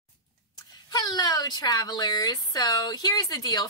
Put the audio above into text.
Hello, travelers. So here's the deal.